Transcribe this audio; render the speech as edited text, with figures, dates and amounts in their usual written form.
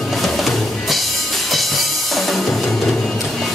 (no speech)